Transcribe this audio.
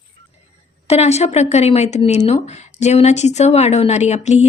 तर अशा प्रकारे मैत्रिणींनो, जेवणाची चव वाढवणारी आपली ही.